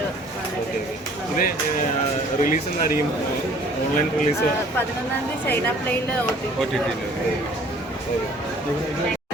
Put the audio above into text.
വന്നിട്ടുണ്ട്. ഇത് റിലീസ് എന്നായിരിക്കും? Online release? 11-ാം തീയതി ചൈന പ്ലേയിൽ OTT. OTT.